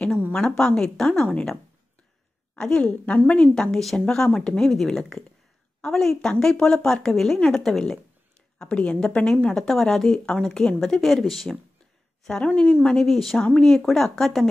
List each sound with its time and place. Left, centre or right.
0.3 s a woman's voice: centre
8.5 s a woman's voice: centre
12.3 s a woman's voice: centre
13.0 s a woman's voice: centre